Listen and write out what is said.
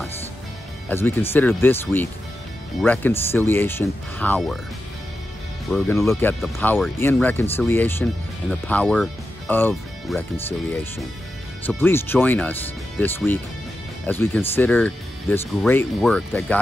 Us as we consider this week reconciliation power. We're going to look at the power in reconciliation and the power of reconciliation. So please join us this week as we consider this great work that God